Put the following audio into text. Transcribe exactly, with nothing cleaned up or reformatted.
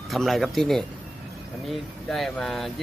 ทำอะไรครับที่นี่ วันนี้ได้มา